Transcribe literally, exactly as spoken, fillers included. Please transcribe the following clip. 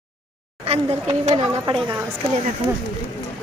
अंदर के भी बनाना पड़ेगा, उसके लिए रखना।